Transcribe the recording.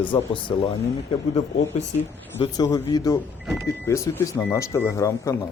За посиланням, яке буде в описі до цього відео, і підписуйтесь на наш телеграм-канал.